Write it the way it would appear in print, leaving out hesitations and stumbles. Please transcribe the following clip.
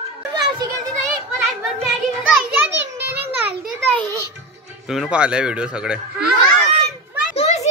तुम्ही नको आल्या व्हिडिओ सगळे.